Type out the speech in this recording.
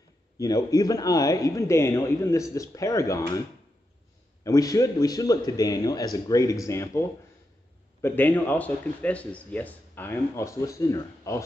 You know, even I, even Daniel, even this paragon, and we should look to Daniel as a great example, but Daniel also confesses, yes, I am also a sinner.